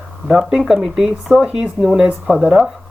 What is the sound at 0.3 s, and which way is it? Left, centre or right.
Speech, centre.